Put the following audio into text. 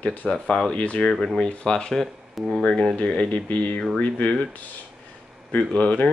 Get to that file easier when we flash it. We're going to do ADB reboot bootloader.